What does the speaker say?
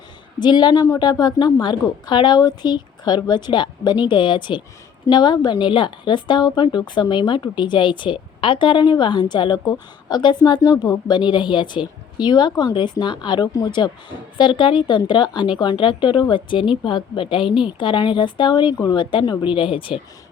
જિલ્લાના મોટાભાગના માર્ગો ખાડાઓથી ખરબચડા બની ગયા છે. નવા બનેલા રસ્તાઓ પણ ટૂંક સમયમાં તૂટી જાય છે. આ કારણે વાહન ચાલકો અકસ્માતનો ભોગ બની રહ્યા છે. યુવા કોંગ્રેસના આરોપ મુજબ, સરકારી તંત્ર અને કોન્ટ્રાક્ટરો વચ્ચેની ભાગબટાઈને કારણે રસ્તાઓની ગુણવત્તા નબળી રહે છે.